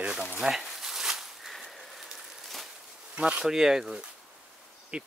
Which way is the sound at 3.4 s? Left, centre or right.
Centre.